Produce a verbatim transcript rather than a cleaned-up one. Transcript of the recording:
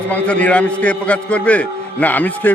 মাংস নিরামিষ খেয়ে প্রকাশ করবে না আমিষ খেয়ে?